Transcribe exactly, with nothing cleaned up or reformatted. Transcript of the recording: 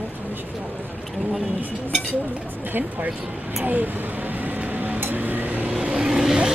Hen Party. Hey.